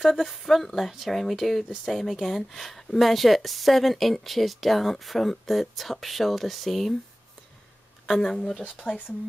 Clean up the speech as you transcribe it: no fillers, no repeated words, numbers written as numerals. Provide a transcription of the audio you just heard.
For the front lettering, we do the same again. Measure 7 inches down from the top shoulder seam, and then we'll just place a